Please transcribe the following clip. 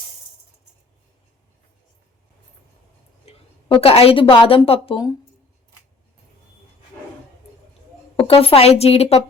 ఒక 5 బాదం పప్పు, ఒక 5 జీడిపప్పు.